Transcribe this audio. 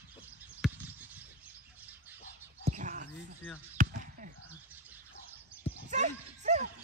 Cazzo. Sì, sì.